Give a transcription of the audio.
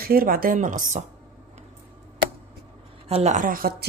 بعدين بنقصها. هلا رح أغطي.